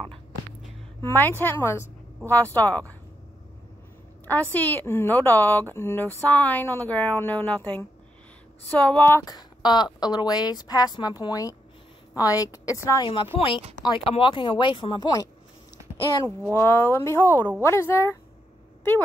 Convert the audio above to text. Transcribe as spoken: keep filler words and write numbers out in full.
My intent was lost dog. I see no dog, no sign on the ground, no nothing. So I walk up a little ways past my point. Like, it's not even my point. Like, I'm walking away from my point. And woe and behold, what is there?